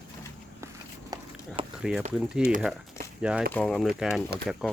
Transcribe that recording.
เคลียร์พื้นที่ฮะย้ายกองอำนวยการออกจากกอง